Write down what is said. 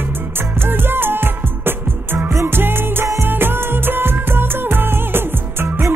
Oh yeah. Them change I and I blood brother ways. Them